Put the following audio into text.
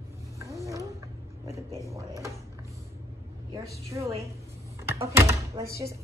I don't know where the bin one is. Yours truly. Okay, let's just